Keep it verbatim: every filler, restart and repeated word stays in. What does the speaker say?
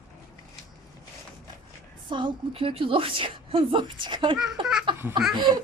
Sağlıklı kök zor çıkar. Zor çıkar.